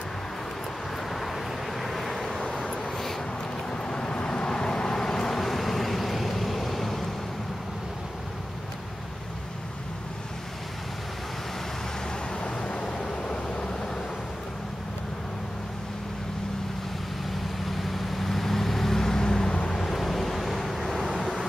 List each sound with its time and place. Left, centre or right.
1.1 s vehicle: centre
2.6 s a sound: centre
3.7 s vehicle: centre
12.4 s vehicle: left
17.6 s vehicle: centre
19.8 s vehicle: centre